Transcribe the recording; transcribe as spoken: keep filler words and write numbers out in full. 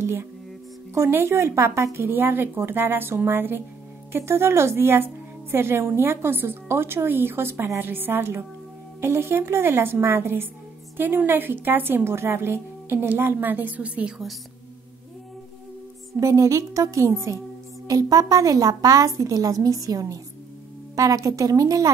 Con ello el Papa quería recordar a su madre que todos los días se reunía con sus ocho hijos para rezarlo. El ejemplo de las madres tiene una eficacia imborrable en el alma de sus hijos. Benedicto quince, el Papa de la Paz y de las Misiones. Para que termine la